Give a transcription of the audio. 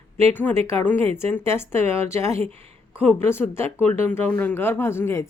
प्लेटमध्ये काढून घ्यायचं आणि त्याच तव्यावर जे आहे खोबरंसुद्धा गोल्डन ब्राऊन रंगावर भाजून घ्यायचं.